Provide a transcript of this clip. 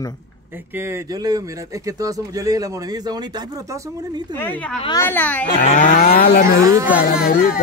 Es que yo le digo, mira, es que todas son, yo le dije la morenita está bonita, ay, pero todas son morenitas. Ah, la negrita, la negrita.